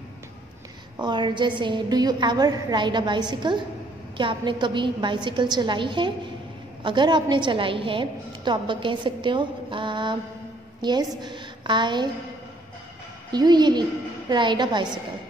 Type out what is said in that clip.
और जैसे do you ever ride a bicycle, क्या आपने कभी बाइसिकल चलाई है? अगर आपने चलाई है तो आप कह सकते हो yes I usually ride a bicycle.